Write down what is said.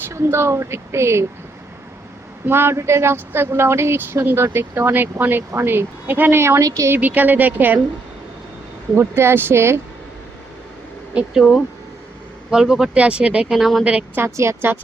সুন্দর দেখতে। মারুটের রাস্তাগুলো অনেক সুন্দর দেখতে, অনেক অনেক অনেক। এখানে অনেকেই বিকালে দেখেন ঘুরতে আসে, একটু গল্প করতে আসে। দেখেন আমাদের এক চাচি আর চাচা।